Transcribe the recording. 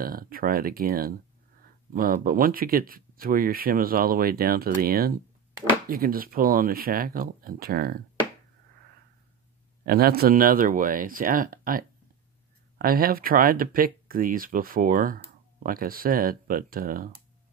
Try it again. But once you get to where your shim is all the way down to the end, you can just pull on the shackle and turn. And that's another way. See, I have tried to pick these before, like I said, but